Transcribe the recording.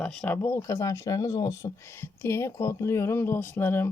Arkadaşlar bol kazançlarınız olsun diye kodluyorum dostlarım.